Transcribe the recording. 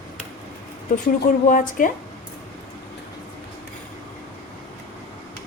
তো শুরু করব আজকে।